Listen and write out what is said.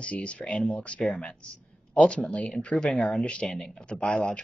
For animal experiments, ultimately improving our understanding of the biological.